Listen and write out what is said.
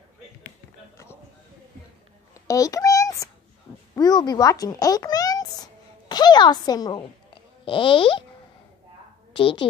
Eggman's. We will be watching Eggman's Chaos Emerald. A. GG.